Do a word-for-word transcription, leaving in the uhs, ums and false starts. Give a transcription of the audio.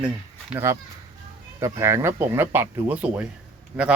หนึ่งนะครับ แต่แผงหน้าป่งหน้าปัดถือว่าสวยนะครับ